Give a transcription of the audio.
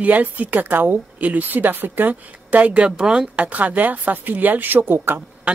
Filiale Cacao et le sud-africain Tiger Brand à travers sa filiale Chococam. En